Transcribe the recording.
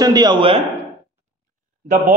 दिया हुआ है, the